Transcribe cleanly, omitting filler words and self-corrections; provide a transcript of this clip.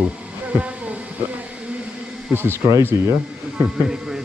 This is crazy, yeah? Really crazy.